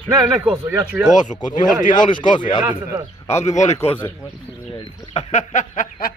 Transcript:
Ne, ne kozu, ja ću ja. Kozu, ti voliš koze, Abdul. Abdul voli koze.